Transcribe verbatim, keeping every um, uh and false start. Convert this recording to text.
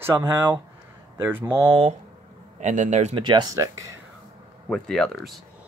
Somehow. There's Maul, and then there's Majestic with the others.